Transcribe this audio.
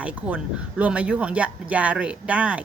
ายคน รวมอายุของยาเรดได้